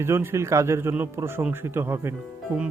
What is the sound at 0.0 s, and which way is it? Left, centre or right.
A man's voice, right.